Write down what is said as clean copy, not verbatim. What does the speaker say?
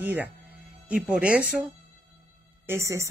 Y por eso es esa.